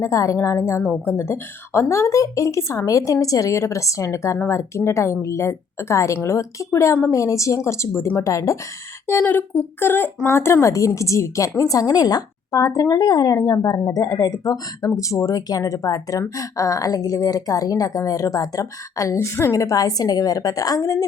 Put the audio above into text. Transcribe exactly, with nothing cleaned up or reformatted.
കാര്യങ്ങളാണ് ഞാൻ നോക്കുന്നത്. ഒന്നാമത് എനിക്ക് സമയത്തിന് ചെറിയൊരു പ്രശ്നമുണ്ട്. കാരണം വർക്കിന്റെ ടൈമിൽ കാര്യങ്ങളും ഒക്കെ കൂടെ ആകുമ്പോൾ മാനേജ് ചെയ്യാൻ കുറച്ച് ബുദ്ധിമുട്ടായതുകൊണ്ട് ഞാനൊരു കുക്കർ മാത്രം മതി എനിക്ക് ജീവിക്കാൻ. മീൻസ് അങ്ങനെയല്ല, പാത്രങ്ങളുടെ കാര്യമാണ് ഞാൻ പറഞ്ഞത്. അതായത് ഇപ്പോൾ നമുക്ക് ചോറ് വയ്ക്കാനൊരു പാത്രം, അല്ലെങ്കിൽ വേറെ കറി ഉണ്ടാക്കാൻ വേറൊരു പാത്രം, അല്ലെങ്കിൽ അങ്ങനെ പായസം ഉണ്ടാക്കാൻ വേറെ പാത്രം, അങ്ങനെ.